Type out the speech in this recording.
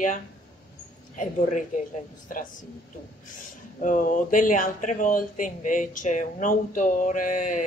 E vorrei che la illustrassi tu. Delle altre volte invece un autore.